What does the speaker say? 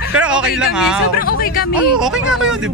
Pero okay lang kami. Ah. Sobrang okay kami. Oh, okay nga kayo, di ba?